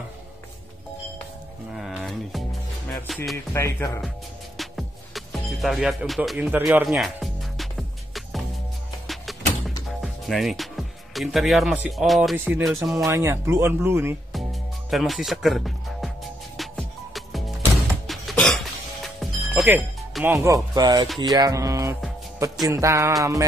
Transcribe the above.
Nah, ini Mercy Tiger. Kita lihat untuk interiornya. Nah, ini interior masih orisinil semuanya, blue on blue ini, dan masih seger. Oke, monggo bagi yang pecinta.